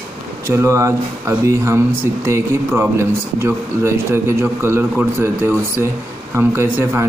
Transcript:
चलो आज अभी हम सीखते हैं कि प्रॉब्लम्स जो रजिस्टर के जो कलर कोड्स रहते हैं उससे हम कैसे फाइंड।